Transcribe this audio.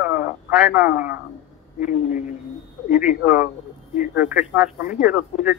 ఆయన ఇది కృష్ణాష్టమికి ఏదో పూజ.